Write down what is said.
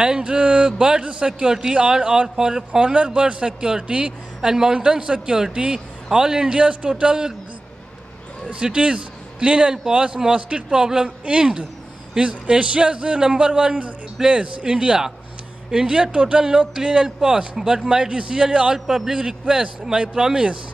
And bird security or for foreigner bird security and mountain security, all India's total cities clean and posh, mosquito problem end is Asia's number one place, India. India total no clean and posh, but my decision is all public request, my promise.